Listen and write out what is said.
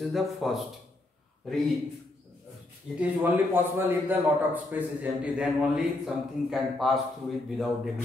Is the first. It is only possible if the lot of space is empty, then only something can pass through it without deviation.